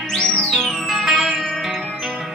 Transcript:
(no speech)